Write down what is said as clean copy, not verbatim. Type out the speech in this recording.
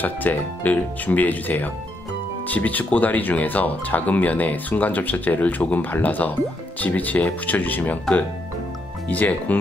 접착제를 준비해주세요. 지비츠 꼬다리 중에서 작은 면에 순간 접착제를 조금 발라서 지비츠에 붙여주시면 끝! 이제.